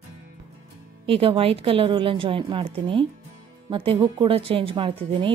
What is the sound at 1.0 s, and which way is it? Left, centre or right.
A woman's voice, right.